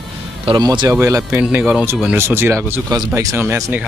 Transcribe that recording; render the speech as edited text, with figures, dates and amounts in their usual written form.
तर म चाहिँ अब यसलाई पेन्ट नै गराउँछु भनेर सोचिरहेको छु, कज बाइकसँग म्याच नै।